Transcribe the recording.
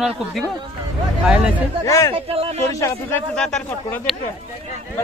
খুব দিব। সরিষা গাছ যাইতে যায় তার চটকনা দেখতে।